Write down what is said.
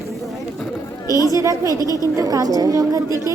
এই যে দেখো, এদিকে কিন্তু কাঞ্চনজঙ্ঘার দিকে।